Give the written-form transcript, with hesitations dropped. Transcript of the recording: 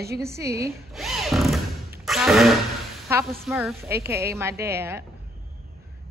As you can see, Papa Smurf, aka my dad,